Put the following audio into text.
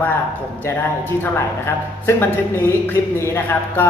ว่าผมจะได้ที่เท่าไหร่นะครับ ซึ่งบันทึกนี้คลิปนี้นะครับก็